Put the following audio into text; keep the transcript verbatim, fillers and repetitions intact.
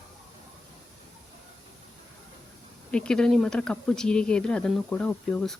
ಬೇಕಿದ್ರೆ ನಿಮ್ಮ ಹತ್ರ ಕಪ್ಪು ಜೀರಿಗೆ ಇದ್ದರೆ ಅದನ್ನು ಕೂಡ ಉಪಯೋಗಿಸ್.